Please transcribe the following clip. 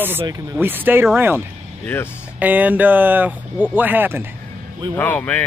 We stayed around. Yes. And what happened? We won. Oh man.